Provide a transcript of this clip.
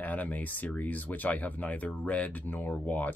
Anime series, which I have neither read nor watched.